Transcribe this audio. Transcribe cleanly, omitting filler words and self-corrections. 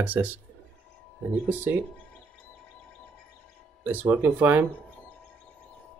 Access. And you can see it's working fine.